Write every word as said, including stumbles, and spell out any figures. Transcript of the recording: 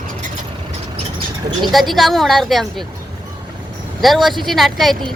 हे कधी काम होणार ते आमचे? दरवर्षीची नाटकं आहे ती.